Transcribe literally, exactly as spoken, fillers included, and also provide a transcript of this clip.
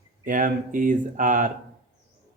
Am, is, are.